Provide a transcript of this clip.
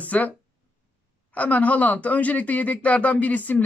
Hemen Haaland'a öncelikle yedeklerden bir isimle.